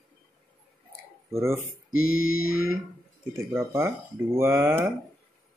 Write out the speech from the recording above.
Huruf I titik berapa? 2.